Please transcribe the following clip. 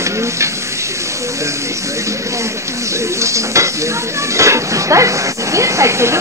Ставь.